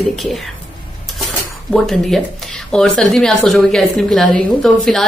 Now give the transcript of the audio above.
देखिए बहुत ठंडी है और सर्दी में आप सोचोगे कि आइसक्रीम खिला रही हूँ, तो फिलहाल।